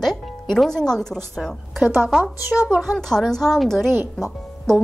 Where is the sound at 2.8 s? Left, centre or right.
Centre.